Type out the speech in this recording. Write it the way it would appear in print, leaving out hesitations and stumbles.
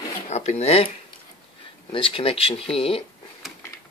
Up in there, and this connection here.